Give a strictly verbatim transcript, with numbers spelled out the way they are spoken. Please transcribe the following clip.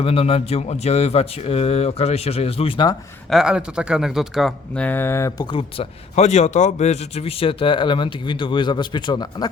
Będą nad nią oddziaływać, yy, okaże się, że jest luźna, e, ale to taka anegdotka e, pokrótce. Chodzi o to, by rzeczywiście te elementy gwintów były zabezpieczone. A na